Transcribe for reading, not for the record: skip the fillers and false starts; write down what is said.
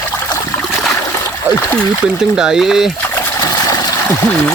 เอ้ย คือเป็นจังใด